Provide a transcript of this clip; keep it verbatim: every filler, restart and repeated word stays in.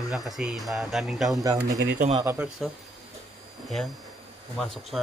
Lang kasi madaming dahon-dahon na ganito mga kaberks, oh. Ayan, pumasok sa